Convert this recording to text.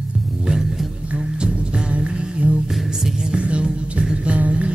Welcome home to the barrio. Say hello to the barrio.